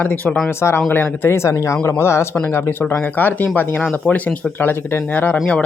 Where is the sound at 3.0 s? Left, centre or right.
Left.